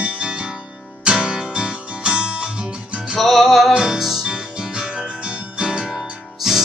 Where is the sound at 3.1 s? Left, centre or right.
Centre.